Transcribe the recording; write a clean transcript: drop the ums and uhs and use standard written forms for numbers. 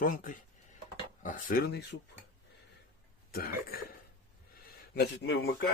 Тушонкой. А сирний суп. Так. Значить, ми вмикаємо.